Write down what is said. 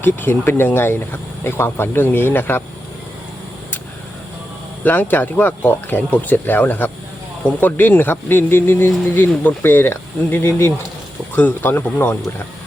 คิดเห็นเป็นยังไงนะครับ ในความฝันเรื่องนี้นะครับ หลังจากที่ว่าเกาะแขนผมเสร็จแล้วนะครับ ผมก็ดิ้นครับดิ้นดิ้นดิ้นดิ้นดิ้นบนเปลเนี่ยดิ้นดิ้นดิ้นคือตอนนั้นผมนอนอยู่นะครับ